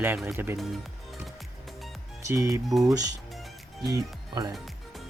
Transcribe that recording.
แรกเลยจะเป็น G Boost E อะไร